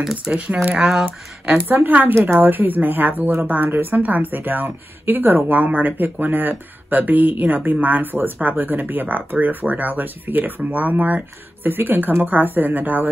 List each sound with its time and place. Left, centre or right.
0.2 s speech: right
0.7 s speech: centre
1.7 s speech: right